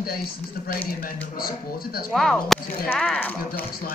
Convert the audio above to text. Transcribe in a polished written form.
Days since the Brady Amendment was supported. That's Wow, quite long to get kámo. Your ducks lined.